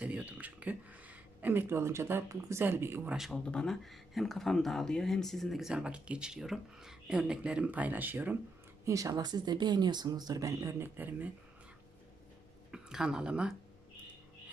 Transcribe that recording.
Seviyordum çünkü. Emekli olunca da bu güzel bir uğraş oldu bana. Hem kafam dağılıyor hem sizinle güzel vakit geçiriyorum. Örneklerimi paylaşıyorum. İnşallah siz de beğeniyorsunuzdur benim örneklerimi, kanalıma.